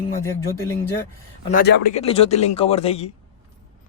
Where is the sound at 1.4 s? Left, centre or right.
Left.